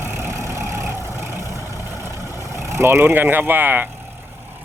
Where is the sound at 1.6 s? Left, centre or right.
Left.